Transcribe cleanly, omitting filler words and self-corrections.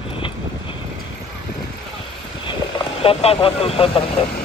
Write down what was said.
Jet 512472.